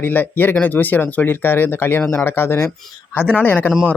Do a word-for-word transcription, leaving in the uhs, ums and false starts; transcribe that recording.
இல்லை. ஏற்கனவே ஜோசியர் வந்து சொல்லியிருக்காரு இந்த கல்யாணம் வந்து நடக்காதுன்னு. அதனால எனக்கு என்னமோ.